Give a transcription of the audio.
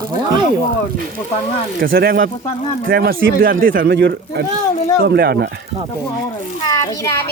ก็แสดงว่า 10 เดือนที่สันมาอยู่ ร่วมแล้วน่ะ ครับผม มีนาเม